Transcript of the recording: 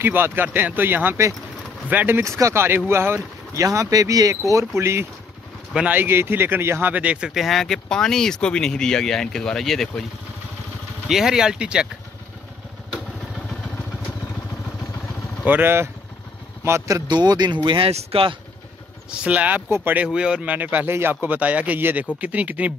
की बात करते हैं तो यहाँ पे वेड मिक्स का कार्य हुआ है और यहाँ पे भी एक और पुली बनाई गई थी, लेकिन यहाँ पे देख सकते हैं कि पानी इसको भी नहीं दिया गया है इनके द्वारा। ये देखो जी, ये है रियलिटी चेक। और मात्र 2 दिन हुए हैं इसका स्लैब को पड़े हुए, और मैंने पहले ही आपको बताया कि ये देखो कितनी कितनी।